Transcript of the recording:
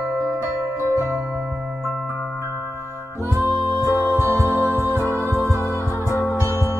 (no speech)